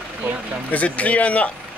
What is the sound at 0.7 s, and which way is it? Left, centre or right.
Speech, left.